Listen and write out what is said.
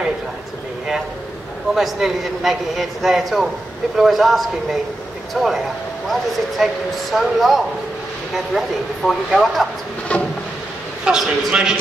Very glad to be here. Almost nearly didn't make it here today at all. People are always asking me, Victoria, why does it take you so long to get ready before you go out? Customer information.